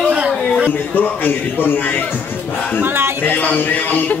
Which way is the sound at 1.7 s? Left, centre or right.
Left.